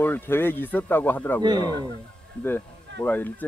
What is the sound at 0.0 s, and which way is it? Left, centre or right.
Speech, centre.